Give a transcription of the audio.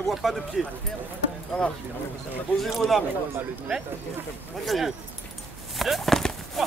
Ne voit pas de pied. Ça marche. Posez vos lames. Engagez. 2, 3.